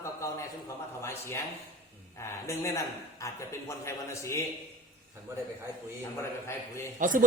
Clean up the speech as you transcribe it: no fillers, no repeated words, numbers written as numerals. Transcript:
เก่าๆแน่ซึ่งเขามาถวายเสียง หนึ่งในนั้นอาจจะเป็นพลชัยวรรณศรี คันว่าได้ไปขายปุ๋ย ทำอะไรไปขายปุ๋ย เอาซื้อ